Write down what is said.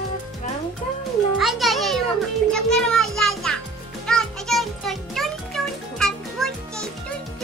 Vamos a bailar. Ay, yo quiero bailar ya.